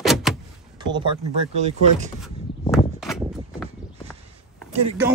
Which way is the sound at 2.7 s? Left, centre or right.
Centre.